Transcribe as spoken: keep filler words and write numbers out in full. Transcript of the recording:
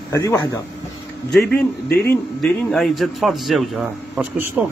هذه وحده جايبين دايرين دايرين هاي زاد فاض الزوجة، ها parce que stock.